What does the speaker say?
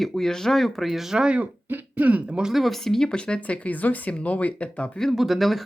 Уїжджаю, приїжджаю. Можливо, в сім'ї почнеться якийсь зовсім новий етап. Він буде нелегкий.